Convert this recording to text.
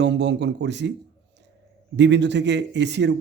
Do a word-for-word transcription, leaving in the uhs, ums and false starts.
লম্ব অঙ্কন করেছি। বি বিন্দু থেকে এসি এর।